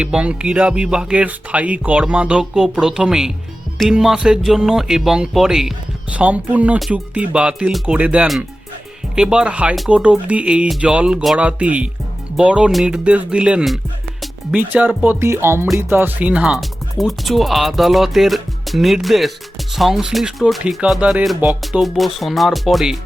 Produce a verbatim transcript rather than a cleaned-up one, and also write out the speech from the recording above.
এবং ক্রীড়া বিভাগের স্থায়ী কর্মাধ্যক্ষ প্রথমে তিন মাসের জন্য এবং পরে সম্পূর্ণ চুক্তি বাতিল করে দেন। এবার হাইকোর্ট অবধি এই জল গড়াতেই বড় নির্দেশ দিলেন বিচারপতি অমৃতা সিনহা। উচ্চ আদালতের নির্দেশ, সংশ্লিষ্ট ঠিকাদারের বক্তব্য শোনার পরে।